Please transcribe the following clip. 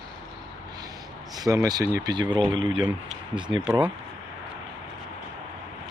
Це ми сьогодні підібрали людям з Дніпра.